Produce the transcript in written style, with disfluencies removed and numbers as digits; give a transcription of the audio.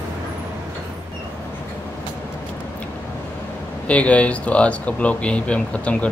Hey guys, तो आज का ब्लॉग यहीं पे हम ख़त्म कर।